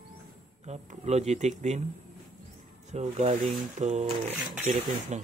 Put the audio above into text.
Logitech din. So galing to Philippines lang.